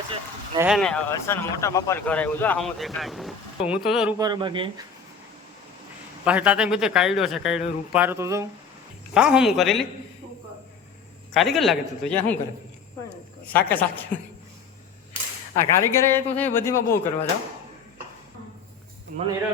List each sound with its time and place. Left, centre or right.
0.1 s speech: centre
0.7 s a man's voice: centre
4.2 s speech: centre
6.2 s a man's voice: centre
11.3 s a man's voice: centre
13.5 s speech: centre
15.5 s speech: centre